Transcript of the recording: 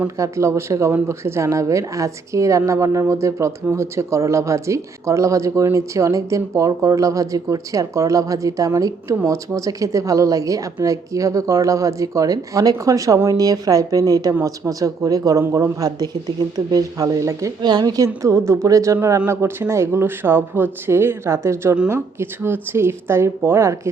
কাটলো অবশ্যই কমেন্ট বক্সে জানাবেন। আজকে রান্না বান্নার মধ্যে প্রথমে হচ্ছে করলা ভাজি। করলা ভাজি করে নিচ্ছি। অনেকদিন পর করলা ভাজি করছি। আর করলা ভাজিটা আমার একটু মচমচে খেতে ভালো লাগে। আপনারা কিভাবে করলা ভাজি করেন? অনেকক্ষণ সময় নিয়ে ফ্রাই প্যানে এটা মচমচা করে গরম গরম ভাত দিয়ে খেতে কিন্তু বেশ ভালোই লাগে। তবে আমি কিন্তু দুপুরের জন্য রান্না করছি না, এগুলো সব হচ্ছে রাতের জন্য। কিছু হচ্ছে ইফতারির পর আর।